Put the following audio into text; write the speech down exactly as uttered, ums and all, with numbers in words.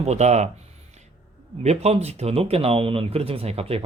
보다 몇 파운드씩 더 높게 나오는 그런 증상이 갑자기.